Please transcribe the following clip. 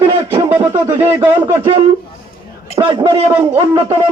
সম্ভবত দুজনেই গ্রহণ করছেন প্রাইজ মানি এবং অন্যতম।